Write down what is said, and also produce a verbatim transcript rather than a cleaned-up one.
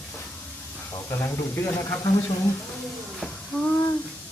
เขากำลังดูดเลือดนะครับท่านผู้ชม